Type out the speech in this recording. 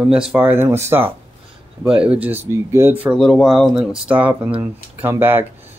Misfire, then it would stop. But it would just be good for a little while, and then it would stop, and then come back.